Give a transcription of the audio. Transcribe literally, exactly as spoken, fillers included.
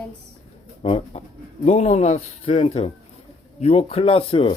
어, no, no, not student. Your class.